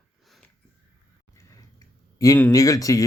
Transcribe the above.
இந்நிகழ்ச்சியில்.